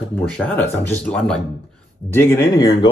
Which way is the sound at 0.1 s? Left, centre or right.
Centre.